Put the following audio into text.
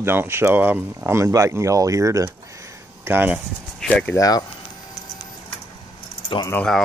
Don't, so I'm inviting y'all here to kind of check it out. Don't know how.